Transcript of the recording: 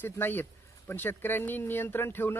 नाही आहेत, पण शेतकऱ्यांनी नियंत्रण ठेवणं.